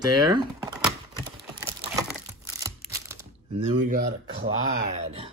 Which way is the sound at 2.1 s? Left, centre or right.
Centre.